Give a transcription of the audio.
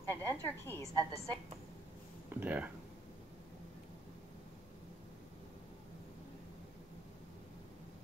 And enter keys at the same. There.